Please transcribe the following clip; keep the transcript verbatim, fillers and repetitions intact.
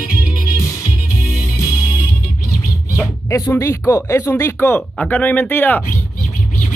Es un disco, es un disco. Acá no hay mentira.